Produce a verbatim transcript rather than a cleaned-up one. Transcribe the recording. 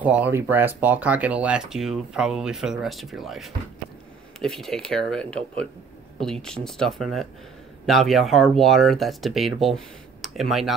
Quality brass ballcock, it'll last you probably for the rest of your life if you take care of it and don't put bleach and stuff in it. Now, if you have hard water, that's debatable. It might not.